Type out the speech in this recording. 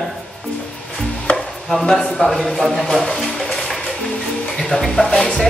Hambar sih Pak, lebih tepatnya Pak. Tapi Pak, tadi saya